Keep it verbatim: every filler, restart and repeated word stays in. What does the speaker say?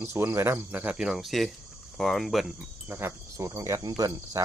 ศูนย์ไว้นำนะครับ พี่น้องซี่พอมันเบิ่นนะครับ สูตรของแอดมันเบิ่น